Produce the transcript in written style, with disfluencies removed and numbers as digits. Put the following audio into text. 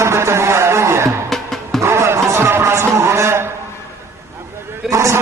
تے چلی آ رہی ہے۔ اوہدا دوسرا پڑاء شروع ہو گیا۔